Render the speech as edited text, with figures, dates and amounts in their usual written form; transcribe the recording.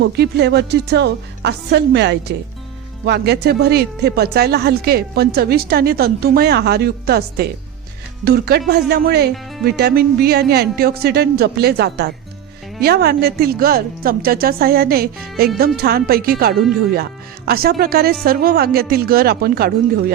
Smoky फ्लेवरची चव अस्सल मिळायचे. वांग्याचे भरीत हे पचायला हलके पण चविष्ट आणि तंतुमय आहारयुक्त असते. धुरकट भाजल्यामुळे व्हिटॅमिन बी आणि अँटीऑक्सिडंट जपले जातात. या वांग्यातील गर चमच्याच्या साह्याने एकदम छानपैकी काढून घेऊया. अशा प्रकारे सर्व वांग्यातील गर आपण काढून घेऊया.